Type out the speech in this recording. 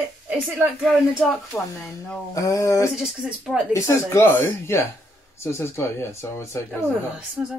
Is it like glow in the dark one then, or is it just because it's brightly It says glow, yeah. So it says glow, yeah. So I would say glow in the dark. Smells.